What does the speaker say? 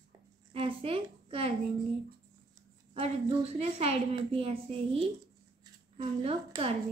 ऐसे कर देंगे और दूसरे साइड में भी ऐसे ही हम लोग कर देंगे।